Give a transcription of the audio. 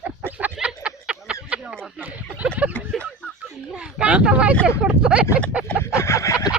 काय तर माहिती पडतोय.